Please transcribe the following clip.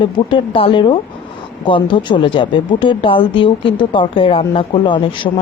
বুটের ডালেরও গন্ধ চলে যাবে। বুটের ডাল দিয়েও কিন্তু তরকারি রান্না করলে অনেক সময়।